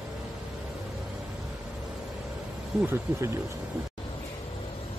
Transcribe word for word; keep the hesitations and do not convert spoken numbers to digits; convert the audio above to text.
Кушай, кушай, девочка, кушай.